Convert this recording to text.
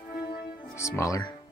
Smaller.